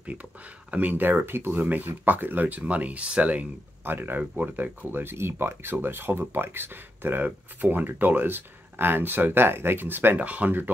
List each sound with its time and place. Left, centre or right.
0.7 s speech: right